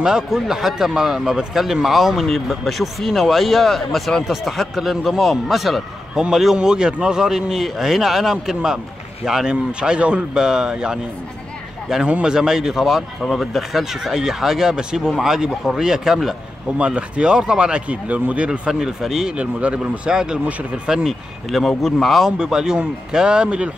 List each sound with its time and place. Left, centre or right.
0.0 s speech: centre
12.1 s speech: right
12.4 s speech: centre
16.7 s speech: right
18.7 s speech: centre
19.3 s speech: right
20.1 s speech: centre
22.4 s speech: centre